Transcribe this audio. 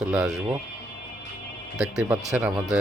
চলে আসব। দেখতেই পাচ্ছেন আমাদের।